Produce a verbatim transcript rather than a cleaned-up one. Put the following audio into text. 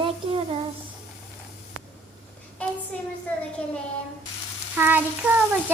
Bekliyoruz. Et suyumuzu da dökelim. Harika olacak.